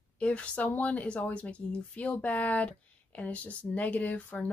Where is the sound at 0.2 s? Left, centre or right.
Left.